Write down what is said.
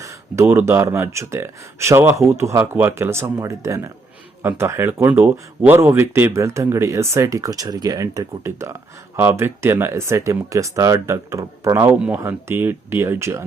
ದೂರುದಾರನ ಜೊತೆ ಶವ ಹೂತು ಹಾಕುವ ಕೆಲಸ ಮಾಡಿದ್ದೇನೆ ಅಂತ ಹೇಳಿಕೊಂಡು ಓರ್ವ ವ್ಯಕ್ತಿ ಬೆಳ್ತಂಗಡಿ ಎಸ್ಐಟಿ ಕಚೇರಿಗೆ ಎಂಟ್ರಿ ಕೊಟ್ಟಿದ್ದ. ಆ ವ್ಯಕ್ತಿಯನ್ನ ಎಸ್ಐಟಿ ಮುಖ್ಯಸ್ಥ ಡಾಕ್ಟರ್ ಪ್ರಣವ್ ಮೊಹಂತಿ, ಡಿಐಜಿ.